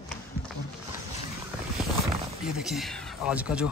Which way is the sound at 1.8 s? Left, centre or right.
Centre.